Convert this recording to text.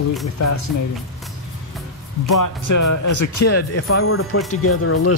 Absolutely fascinating. But as a kid, if I were to put together a list